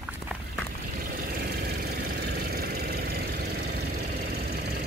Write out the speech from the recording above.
(no speech)